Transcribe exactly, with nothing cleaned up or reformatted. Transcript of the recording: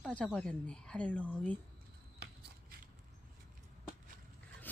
빠져버렸네. 할로윈.